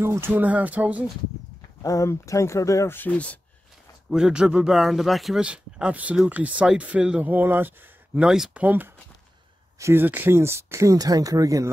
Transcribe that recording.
2,500 tanker there. She's with a dribble bar on the back of it. Absolutely side filled the whole lot. Nice pump. She's a clean, clean tanker again.